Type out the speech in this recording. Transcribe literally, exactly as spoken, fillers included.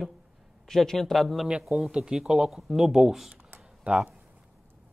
Que já tinha entrado na minha conta aqui, coloco no bolso, tá?